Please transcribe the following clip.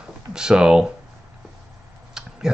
So, yeah,